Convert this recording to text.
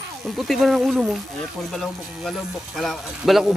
Ang puti ba ng ulo mo? Eh, puro balabok, balabok, pala. Balakubak.